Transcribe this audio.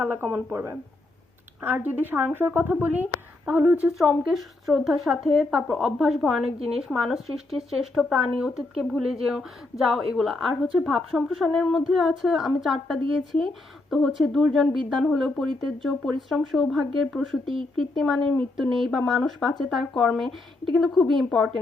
Common পড়বে। আর যদি সারাংশের কথা বলি তাহলে হচ্ছে শ্রমকে শ্রদ্ধার সাথে, তারপর অভ্যাস ভয়ানক জিনিস, মানব সৃষ্টির শ্রেষ্ঠ প্রাণী, অতীতকে ভুলে যাও, এগুলো। আর হচ্ছে ভাব সম্প্রসারণের মধ্যে আছে, আমি চারটা দিয়েছি। তো হচ্ছে দুর্জন বিদ্বান হলেও পরিত্যাজ্য, পরিশ্রম সৌভাগ্যের প্রসূতি, কৃত্রিমানের মৃত্যু নেই, বা মানুষ বাঁচে তার কর্মে, এটা কিন্তু খুবই ইম্পর্টেন্ট।